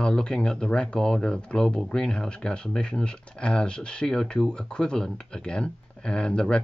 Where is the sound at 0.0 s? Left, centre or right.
Centre.